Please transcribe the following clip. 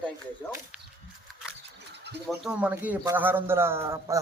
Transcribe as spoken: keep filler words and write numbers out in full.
Tank వేసాం. ఇది మొత్తం మనకి పదహారు వందల.